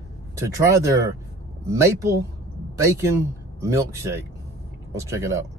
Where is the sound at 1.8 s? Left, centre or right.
Centre.